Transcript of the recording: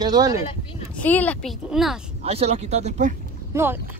¿Qué duele? Sí, las espinas. Ahí se las quitas después. No,